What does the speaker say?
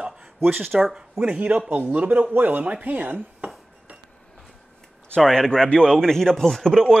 Which to start, we're going to heat up a little bit of oil in my pan. Sorry, I had to grab the oil. We're going to heat up a little bit of oil.